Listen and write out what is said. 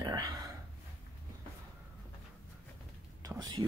There. Toss you.